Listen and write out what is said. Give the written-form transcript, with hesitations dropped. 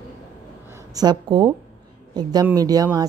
सबको एकदम मीडियम आंच।